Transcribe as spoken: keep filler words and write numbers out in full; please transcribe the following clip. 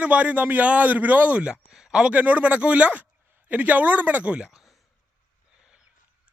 ഭാര്യയും തമ്മിൽ യാതൊരു വിരോധവുമില്ല. അവൾക്ക് എന്നോട് പിണക്കവുമില്ല, എനിക്ക് അവളോടും പിണക്കവുമില്ല.